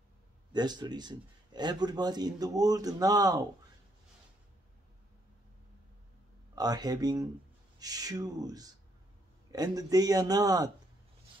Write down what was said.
That's the reason everybody in the world now are having shoes, and they are not.